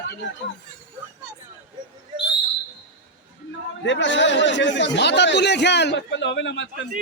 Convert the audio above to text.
মাথা তুলে খেল।